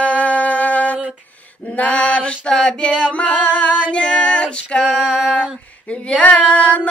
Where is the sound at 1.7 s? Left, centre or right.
Left.